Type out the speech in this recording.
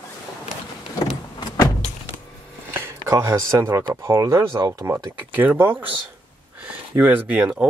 Car has central cup holders, automatic gearbox, USB and